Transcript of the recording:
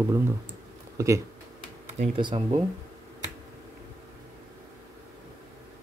Belum tu. Okey. Yang kita sambung.